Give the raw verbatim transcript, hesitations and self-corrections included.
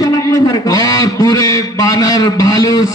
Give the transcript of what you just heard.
और पूरे बानर भालू।